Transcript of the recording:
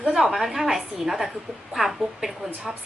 ก็จะออกมาค่อนข้างหลายสีเนาะแต่คือปุ๊กความปุ๊กเป็นคนชอบ